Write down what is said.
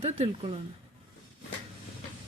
ತಿಳ್ಕೊಳ್ಳೋಣ.